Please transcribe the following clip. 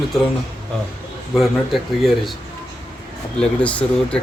मित्रांनो, भरणा tractor garage, आपल्याकडे सर्व.